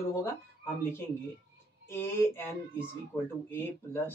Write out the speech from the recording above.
होगा, हम लिखेंगे a n is equal to a plus।